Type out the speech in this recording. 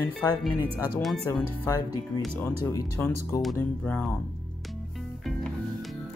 5 minutes at 175 degrees until it turns golden brown.